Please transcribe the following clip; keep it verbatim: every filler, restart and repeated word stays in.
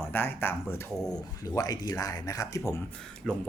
ได้ตามเบอร์โทรหรือว่า ไอ ดี ไลน์นะครับที่ผมลง